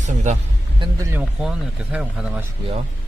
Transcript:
있습니다. 핸들 리모컨 이렇게 사용 가능하시고요.